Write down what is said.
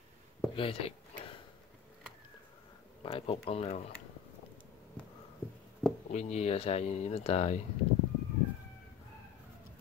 Ghê thiệt. Bái phục ông nào. Pin gì xài gì nó trời.